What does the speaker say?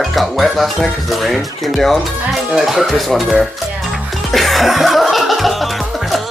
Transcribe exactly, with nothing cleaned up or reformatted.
Got wet last night because the rain came down, and I put this on there. Yeah.